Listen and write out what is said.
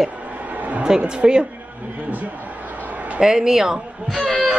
Take it's for you. È mio.